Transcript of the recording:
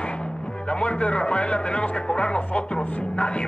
La muerte de Rafael la tenemos que cobrar nosotros y nadie.